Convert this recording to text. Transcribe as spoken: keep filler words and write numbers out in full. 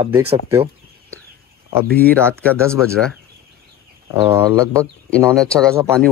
आप देख सकते हो अभी रात का दस बज रहा है, लगभग इन्होंने अच्छा खासा पानी।